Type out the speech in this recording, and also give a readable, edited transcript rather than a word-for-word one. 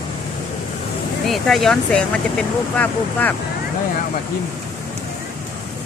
นี่ถ้าย้อนแสงมันจะเป็นวูบวาบวูบวาบ ได้ฮะเอามาทิม